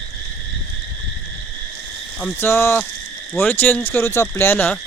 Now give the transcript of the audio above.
आमचा वळ चेंज करूचा प्लॅन हा.